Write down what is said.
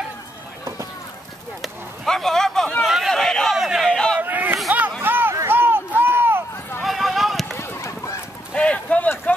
Hey, come on, come.